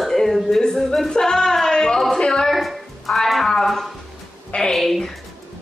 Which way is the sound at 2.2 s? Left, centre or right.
Left.